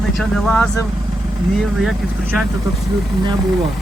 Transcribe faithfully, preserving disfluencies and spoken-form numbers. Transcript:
Нічого не лазив, ні яких втручань тут абсолютно не було.